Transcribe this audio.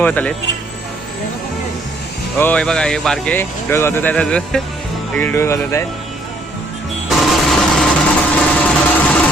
होत आलेत. हो, हे बघा, हे बारके ढोल वाजवत आहेत अजून. सगळे ढोल वाजवत आहेत.